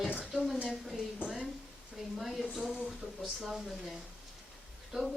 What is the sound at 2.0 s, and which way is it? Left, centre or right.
A woman's voice, centre.